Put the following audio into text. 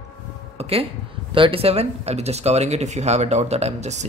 Okay, 37, I'll be just covering it if you have a doubt that I'm just